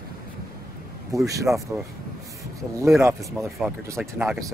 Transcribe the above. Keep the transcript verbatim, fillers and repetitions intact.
Blew shit off the, the lid off this motherfucker, just like Tanaka said.